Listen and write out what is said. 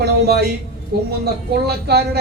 പണവുമായി പൊങ്ങുന്ന കൊള്ളക്കാരുടെ.